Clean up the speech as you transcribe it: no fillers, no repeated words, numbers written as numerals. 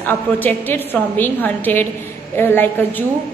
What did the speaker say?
Are protected from being hunted like a zoo.